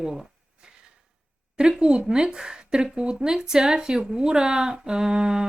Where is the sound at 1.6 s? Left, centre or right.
Centre.